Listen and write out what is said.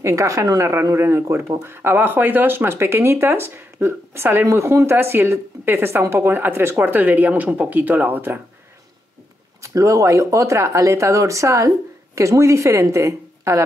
Encaja en una ranura en el cuerpo. Abajo hay dos más pequeñitas, salen muy juntas. Si el pez está un poco a tres cuartos, veríamos un poquito la otra. Luego hay otra aleta dorsal que es muy diferente a la